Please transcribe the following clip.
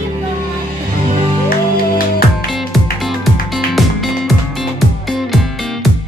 (no speech)